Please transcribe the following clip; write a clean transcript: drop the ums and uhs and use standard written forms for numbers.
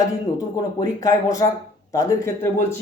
নতুন কোনো পরীক্ষায় বসার, তাদের ক্ষেত্রে বলছি।